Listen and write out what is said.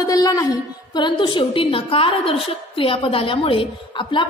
बदलला नाही, परंतु शेवटी नकारदर्शक क्रियापद आल्यामुळे आपला.